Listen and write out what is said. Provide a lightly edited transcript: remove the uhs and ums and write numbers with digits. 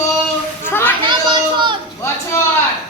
18 বছর।